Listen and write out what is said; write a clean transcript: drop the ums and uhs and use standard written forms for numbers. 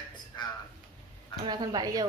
আমরা এখন বাড়ি যাবো।